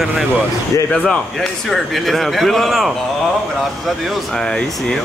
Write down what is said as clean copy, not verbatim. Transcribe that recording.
Negócio. E aí, Pezão? E aí, senhor, beleza? Tranquilo ou não? Bom, graças a Deus. Aí sim.